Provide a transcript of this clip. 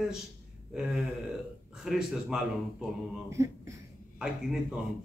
Χρήστες μάλλον των ακινήτων.